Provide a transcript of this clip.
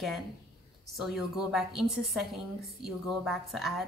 Again. So you'll go back into settings, you'll go back to add.